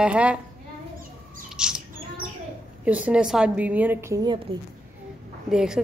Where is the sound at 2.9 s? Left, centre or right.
Centre.